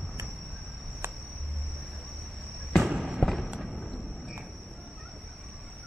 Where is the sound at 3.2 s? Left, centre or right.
Left.